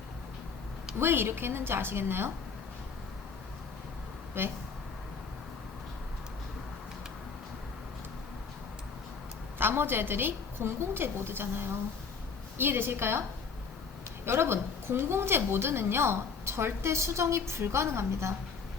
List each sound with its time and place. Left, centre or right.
0.9 s a woman's voice: right
4.4 s a woman's voice: right
9.6 s a woman's voice: right
14.3 s a woman's voice: right